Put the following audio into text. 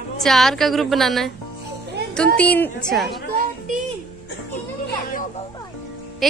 चार का ग्रुप बनाना है। तुम तीन चार।